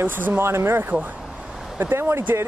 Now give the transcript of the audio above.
Which was a minor miracle. But then what he did